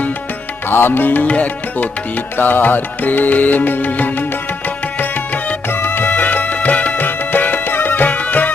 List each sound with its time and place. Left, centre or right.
0.7 s music: left